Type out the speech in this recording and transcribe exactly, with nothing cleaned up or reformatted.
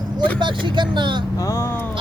ওই বাঘ শিকার না। ও।